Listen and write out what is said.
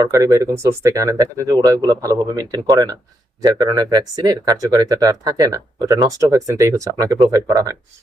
সরকারি বা এরকম সোর্স থেকে আনেন, দেখা যায় যে ওরা এগুলো ভালোভাবে মেনটেন করে না, যার কারণে ভ্যাকসিনের কার্যকারিতাটা আর থাকে না, ওটা নষ্ট ভ্যাকসিনটাই হচ্ছে আপনাকে প্রোভাইড করা হয়।